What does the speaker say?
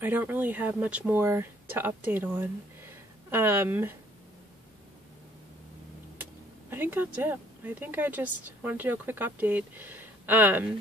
I don't really have much more to update on. I think that's it. I think I just wanted to do a quick update.